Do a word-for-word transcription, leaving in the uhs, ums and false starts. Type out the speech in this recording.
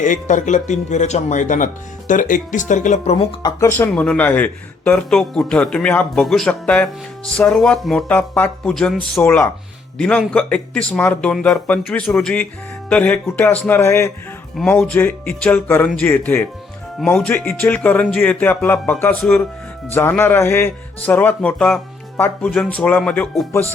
एक तारखेला तीन फेऱ्याच्या मैदानात, तर एकतीस तारखेला प्रमुख आकर्षण म्हणून आहे. तर तो कुठं, तुम्ही हा बघू शकताय, सर्वात मोठा पाटपूजन सोहळा दिनांक एकतीस मार्च दोन हजार पंचवीस रोजी. तर हे कुठे असणार आहे? मौजे इचलकरंजी येथे. मौजे इचलकरंजी येथे आपला बकासूर जाणार आहे सर्वात मोठा पाटपूजन सोहळ्यामध्ये उपस्थित.